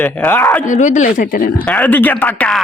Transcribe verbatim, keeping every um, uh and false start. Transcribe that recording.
রোদ লাগে থাকতে না। এদিকে তাকা।